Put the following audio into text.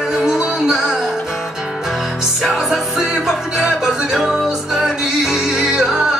Луна, вся засыпав небо звездами.